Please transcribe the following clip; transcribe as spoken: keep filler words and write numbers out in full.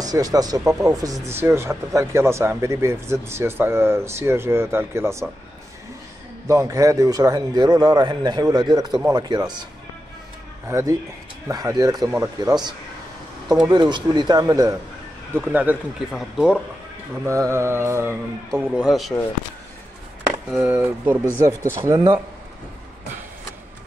ال siège تاع ال soupape وفزد ال siège حتى تاع ال culasse، عم بالي به فزد ال siège تاع ال siège تاع ال culasse. Donc هادي واش راح نديرو لها؟ راح نحيو لها directement la culasse. هادي تنحى directement la culasse. الطوموبيل واش تولي تعمل؟ دوك نعطي لكم كيفاه تدور، ما نطولوهاش الدور بزاف تسخن لنا.